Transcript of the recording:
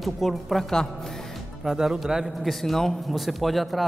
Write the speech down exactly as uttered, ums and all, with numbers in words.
O corpo para cá, para dar o drive, porque senão você pode atrasar.